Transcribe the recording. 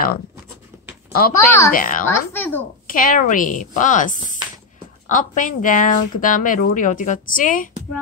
Up and down. 버스도. Carry, bus. Up and down. 그 다음에 lorry 어디 갔지?